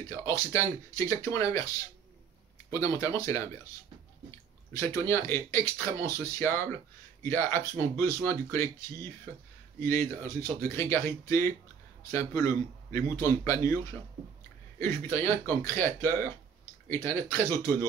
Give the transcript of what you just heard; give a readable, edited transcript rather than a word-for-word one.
Or, c'est exactement l'inverse. Fondamentalement, c'est l'inverse. Le saturnien est extrêmement sociable, il a absolument besoin du collectif, il est dans une sorte de grégarité, c'est un peu les moutons de Panurge. Et le jupitérien, comme créateur, est un être très autonome.